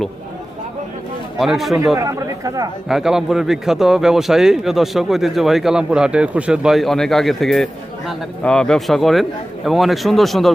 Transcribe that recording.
অনেক সুন্দর। হ্যাঁ, কালামপুরের বিখ্যাত ব্যবসায়ী। প্রিয় দর্শক, ঐতিহ্যবাহী কালামপুর হাটের খুরশেদ ভাই অনেক আগে থেকে ব্যবসা করেন এবং অনেক সুন্দর সুন্দর।